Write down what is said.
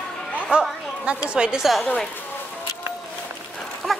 Oh, not this way. This the other way. Come on.